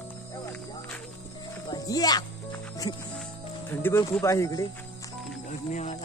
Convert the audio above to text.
थंडी पण खूप आहे इकडे.